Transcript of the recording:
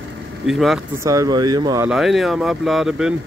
Ich mache das halt, weil ich immer alleine am Ablade bin.